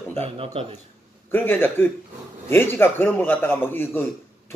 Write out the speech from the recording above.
본다. 네, 낙가되죠. 그러니까 이제 그 대지가 그놈을 갖다가 막 이그.